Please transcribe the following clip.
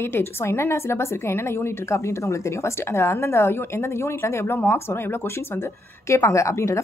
Weightage. So என்னென்ன syllabus இருக்குது, என்னென்ன யூனிட் இருக்குது அப்படின்றது உங்களுக்கு தெரியும். ஃபஸ்ட்டு அந்த எந்தெந்த யூனிட்லேருந்து எவ்வளோ மார்க்ஸ் வரும், எவ்வளோ கொஷின்ஸ் வந்து கேட்பாங்க அப்படின்றத.